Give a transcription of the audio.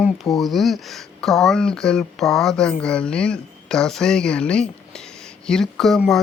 போது கால்கள் பாதங்களில் தசைகளை இறுக்கமாக.